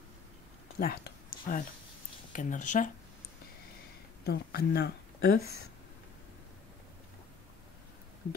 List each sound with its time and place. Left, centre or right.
0.7 s a sound: left
2.3 s speech: left
4.3 s a woman's voice: left
5.4 s speech: centre